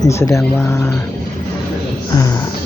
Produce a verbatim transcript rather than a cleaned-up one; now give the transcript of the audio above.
นี่แสดงว่า อ่า